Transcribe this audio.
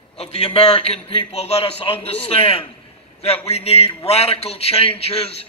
Of the American people, let us understand that we need radical changes.